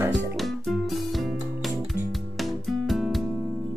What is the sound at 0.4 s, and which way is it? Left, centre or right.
Music, centre.